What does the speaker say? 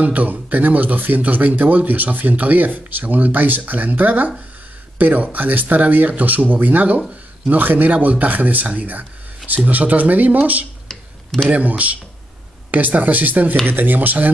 Tanto, tenemos 220 voltios o 110 según el país a la entrada, pero al estar abierto su bobinado no genera voltaje de salida. Si nosotros medimos, veremos que esta resistencia que teníamos a la